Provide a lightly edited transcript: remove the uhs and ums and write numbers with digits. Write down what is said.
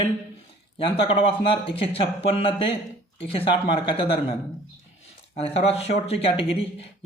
यांचा cut off असणार 156 ते 160 मार्काच्या दरम्यान. आणि सर्वात शेवटची कॅटेगरी.